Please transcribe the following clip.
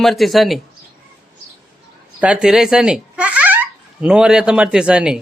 તમારથી સાની, તારથી રહી સાની? નો રે તમારથી સાની.